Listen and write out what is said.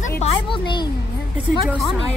It's a Bible name. It's a Josiah.